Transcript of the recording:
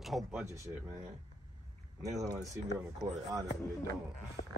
A whole bunch of shit, man. Niggas don't want to see me on the court. Honestly, they don't.